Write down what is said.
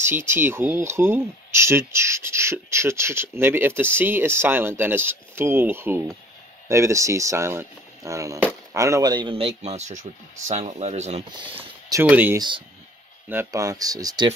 Cthulhu? Maybe if the C is silent, then it's Cthulhu. Maybe the C is silent. I don't know. I don't know why they even make monsters with silent letters in them. Two of these. That box is different.